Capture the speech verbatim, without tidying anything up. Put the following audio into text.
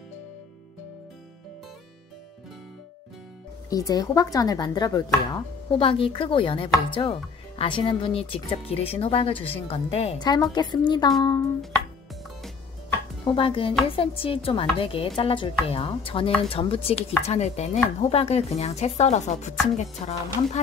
이제 호박전을 만들어 볼게요. 호박이 크고 연해 보이죠? 아시는 분이 직접 기르신 호박을 주신 건데 잘 먹겠습니다. 호박은 일 센티미터 좀 안되게 잘라줄게요. 저는 전 부치기 귀찮을 때는 호박을 그냥 채 썰어서 부침개처럼 한 판.